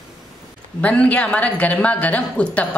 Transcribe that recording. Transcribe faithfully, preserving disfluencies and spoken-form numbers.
बन गया हमारा गर्मा गर्म उत्तपम।